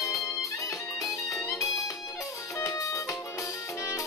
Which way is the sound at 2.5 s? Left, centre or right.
Left.